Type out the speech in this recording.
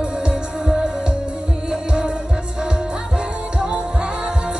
Only trouble is, I really don't have the